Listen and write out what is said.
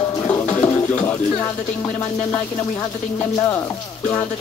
We have the thing with the man them like and we have the thing them love. We have the